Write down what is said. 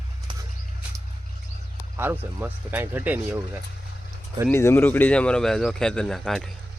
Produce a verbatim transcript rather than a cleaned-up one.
સારું છે, મસ્ત, કાંઈ ઘટે નહીં એવું છે. ઘરની જમરૂકડી છે મારો ભાઈ, જો ખેતરના કાંઠે.